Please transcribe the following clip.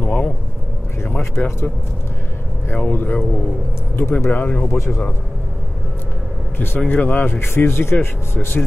Manual, chega mais perto, é o dupla embreagem robotizada, que são engrenagens físicas, você se